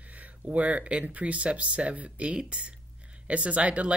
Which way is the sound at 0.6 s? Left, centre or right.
Right.